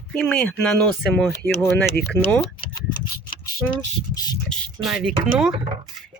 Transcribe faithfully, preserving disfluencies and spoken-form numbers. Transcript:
І ми наносимо його на вікно. На вікно.